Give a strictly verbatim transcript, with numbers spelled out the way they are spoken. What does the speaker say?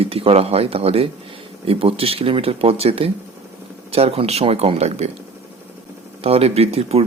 বৃদ্ধি করা হয়, তাহলে এই বত্রিশ কিলোমিটার পথ যেতে চার ঘন্টা সময় কম লাগবে। তাহলে বৃদ্ধির পূর্বে।